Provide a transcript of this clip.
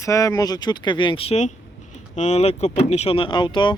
C może ciutkę większy, lekko podniesione auto.